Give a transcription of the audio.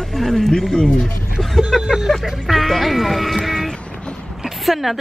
It's another.